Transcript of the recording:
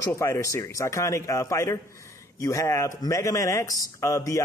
Virtua Fighter series, iconic fighter. You have Mega Man X of the